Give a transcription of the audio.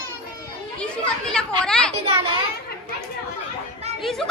Issue का तिलक हो रहा है। जाना है। ईशु।